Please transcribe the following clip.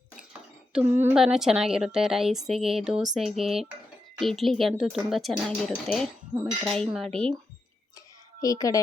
ತುಂಬಾ ಚೆನ್ನಾಗಿರುತ್ತೆ. ರೈಸಿಗೆ, ದೋಸೆಗೆ, ಇಡ್ಲಿಗೆ ಅಂತೂ ತುಂಬ ಚೆನ್ನಾಗಿರುತ್ತೆ. ಒಮ್ಮೆ ಟ್ರೈ ಮಾಡಿ. ಈ ಕಡೆ.